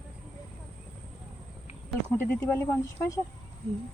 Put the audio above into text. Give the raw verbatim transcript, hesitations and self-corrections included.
খুঁটে দিতে পারলি পঞ্চাশ পয়সা।